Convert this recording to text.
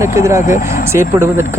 எதிராக செயற்படுவதற்கு.